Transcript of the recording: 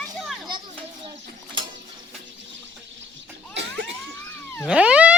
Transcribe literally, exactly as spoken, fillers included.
હે?